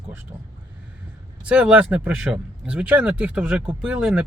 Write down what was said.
Коштував. Це, власне, про що? Звичайно, ті, хто вже купили, не